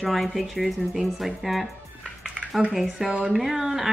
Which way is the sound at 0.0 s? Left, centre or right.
Centre.